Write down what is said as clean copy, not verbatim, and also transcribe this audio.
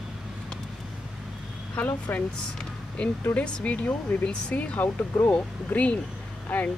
Hello friends, in today's video we will see how to grow green and